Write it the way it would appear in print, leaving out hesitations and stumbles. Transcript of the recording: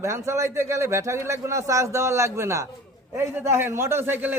Van চালাইতে গেলে battery লাগবে না, চার্জ দেওয়া লাগবে না। এই যে দেখেন মোটর সাইকেলে।